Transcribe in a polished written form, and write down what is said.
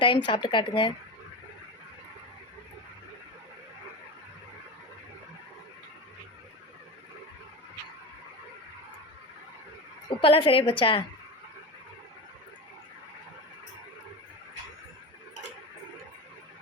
Time சாப்பிட்டு காட்டுங்க. உப்பெல்லாம் சரியாக போச்சா?